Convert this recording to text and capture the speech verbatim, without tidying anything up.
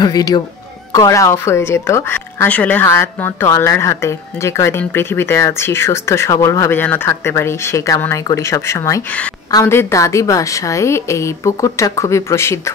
Video করা of হয়ে যেত। আসলে হায়াত মত তো আল্লাহর হাতে, যে কয়দিন পৃথিবীতে আছি সুস্থ সবলভাবে যেন থাকতে পারি সেই কামনাই করি সব সময়। আমাদের দাদি বাসায় এই পুকুরটা খুবই প্রসিদ্ধ।